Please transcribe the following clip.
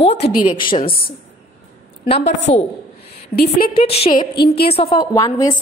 Both directions. Number 4. Deflected shape in case of a one-way.